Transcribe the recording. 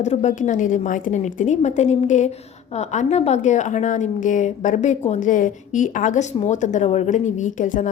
ಅದ್ರ ಬಗ್ಗೆ ನಾನು ಇಲ್ಲಿ ಮಾಹಿತಿನ ನೀಡ್ತೀನಿ. ಮತ್ತು ನಿಮಗೆ ಅನ್ನಭಾಗ್ಯ ಹಣ ನಿಮಗೆ ಬರಬೇಕು ಅಂದರೆ ಈ ಆಗಸ್ಟ್ 31ರ ಒಳಗಡೆ ನೀವು ಈ ಕೆಲಸನ.